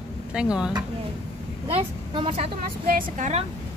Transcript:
Senggol. Ya. Guys, nomor 1 masuk guys sekarang.